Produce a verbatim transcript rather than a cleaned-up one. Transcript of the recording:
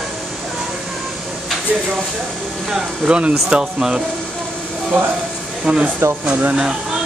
We're going into stealth mode. What? Going into stealth mode right now.